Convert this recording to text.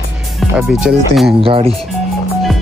अभी चलते हैं गाड़ी।